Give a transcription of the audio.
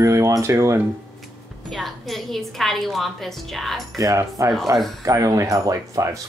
Really want to, and Yeah, he's Cattywampus Jack. Yeah, so. I only have like 5.